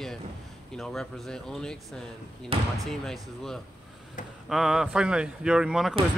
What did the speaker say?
And, you know, represent UNICS and, you know, my teammates as well. Finally, you're in Monaco. It's